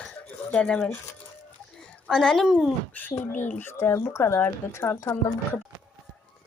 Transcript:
Dedemin. Anneannem şey değil işte, bu kadardı. Çantamda bu kadar.